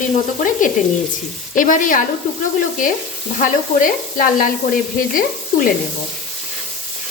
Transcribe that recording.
মতো করে কেটে নিয়েছি। এবার এই আলুর টুকরোগুলোকে ভালো করে লাল লাল করে ভেজে তুলে নেব।